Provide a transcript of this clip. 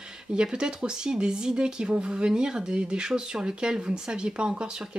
Il y a peut-être aussi des idées qui vont vous venir, des choses sur lesquelles vous ne saviez pas encore sur quel